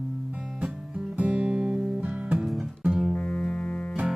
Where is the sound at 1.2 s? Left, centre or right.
Right.